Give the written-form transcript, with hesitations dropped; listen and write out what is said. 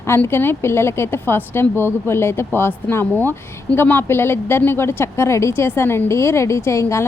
అందుకనే పిల్లలకైతే first time Bhogi పళ్ళు అయితే పోస్తున్నాము. ఇంకా మా పిల్లలిద్దరిని కూడా చక్కగా రెడీ చేశానండి. రెడీ చేయగానే.